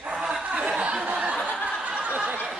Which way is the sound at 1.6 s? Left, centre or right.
Right.